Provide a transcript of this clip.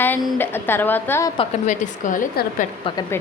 And తర్వాత పక్కన పెట్టేసుకోవాలి. తర్వాత పక్కన.